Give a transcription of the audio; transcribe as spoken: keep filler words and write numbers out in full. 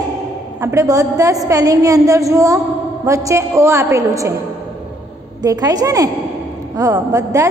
આપણે બધા સ્પેલિંગની અંદર જુઓ, વચ્ચે ઓ આપેલું છે, દેખાય છે ને? હ, બધા.